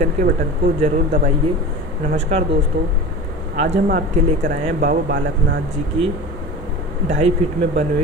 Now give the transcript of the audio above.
के बटन को ज़रूर दबाइए। नमस्कार दोस्तों, आज हम आपके लेकर आए हैं बाबा बालकनाथ जी की 2.5 फीट में बने हुए।